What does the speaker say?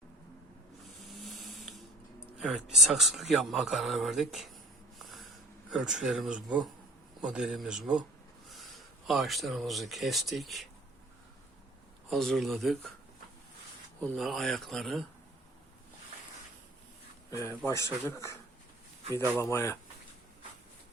Evet, bir saksılık yapmaya karar verdik. Ölçülerimiz bu. Modelimiz bu. Ağaçlarımızı kestik. Hazırladık. Bunlar ayakları. Ve başladık vidalamaya.